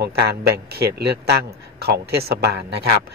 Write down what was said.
ของการแบ่งเขตเลือกตั้งของเทศบาลนะครับ